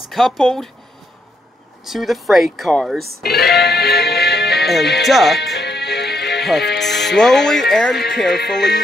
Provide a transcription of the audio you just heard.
Coupled to the freight cars, and Duck huffed slowly and carefully.